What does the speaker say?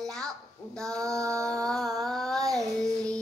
Waladdallin.